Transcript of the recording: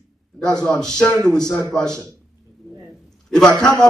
That's why I'm sharing it with such passion. If I come up